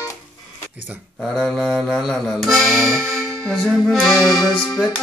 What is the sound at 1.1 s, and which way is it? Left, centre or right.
Music, centre.